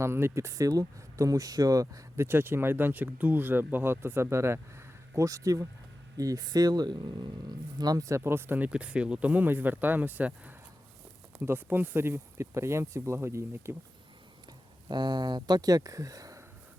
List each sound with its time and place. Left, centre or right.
0.0 s speech: right
2.1 s speech: right
8.0 s speech: right
14.8 s speech: right